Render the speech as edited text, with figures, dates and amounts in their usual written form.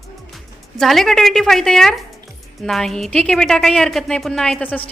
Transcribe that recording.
झाले का 25 तयार? नाही. ठीक आहे बेटा, काही हरकत नाही, पुन्हा आहे तसंच.